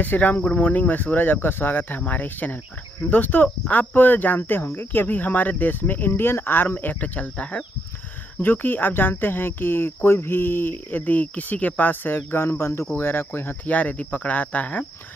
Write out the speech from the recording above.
Shri Ram, good morning. मैं सूरज, आपका स्वागत है हमारे इस चैनल पर। दोस्तों, आप जानते होंगे कि अभी हमारे देश में Indian arm act चलता है, जो कि आप जानते हैं कि कोई भी यदि किसी के पास गन बंदूक वगैरह कोई हथियार यदि पकड़ाता है।